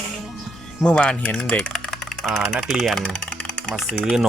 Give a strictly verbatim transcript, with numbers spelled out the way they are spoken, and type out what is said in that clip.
เมื่อวานเห็นเด็ก อ่านักเรียน มาซื้อน